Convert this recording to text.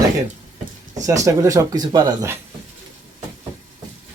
দেখেন, চেষ্টা করলে সব কিছু পারা যায়।